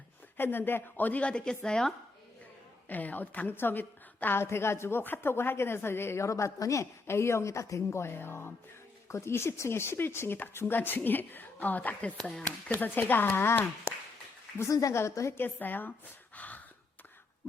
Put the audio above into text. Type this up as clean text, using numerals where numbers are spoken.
했는데 어디가 됐겠어요? 예, 당첨이 딱 돼가지고 카톡을 확인해서 이제 열어봤더니 A형이 딱 된 거예요. 그것도 20층에 11층이 딱 중간층이 딱 됐어요. 그래서 제가 무슨 생각을 또 했겠어요?